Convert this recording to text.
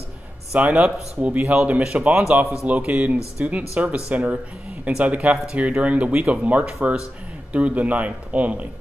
Sign-ups will be held in Ms. Siobhan's office located in the Student Service Center inside the cafeteria during the week of March 1st through the 9th only.